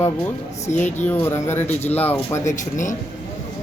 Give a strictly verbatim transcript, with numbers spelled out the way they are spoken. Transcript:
బాబు, CITU Rangareddy జిల్లా ఉపాధ్యక్షుడిని.